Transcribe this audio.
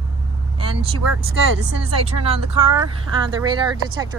And she works good. As soon as I turn on the car, the radar detector